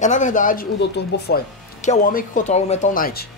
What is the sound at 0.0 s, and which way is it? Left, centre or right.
Speech, left.